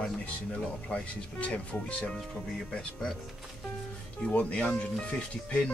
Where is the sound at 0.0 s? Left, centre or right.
Centre.